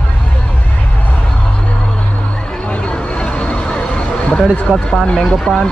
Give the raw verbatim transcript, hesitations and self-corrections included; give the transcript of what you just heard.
Butter scotch paan, mango paan.